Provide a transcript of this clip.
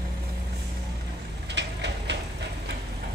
(no speech)